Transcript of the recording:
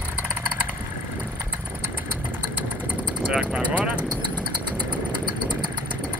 Será que vai agora?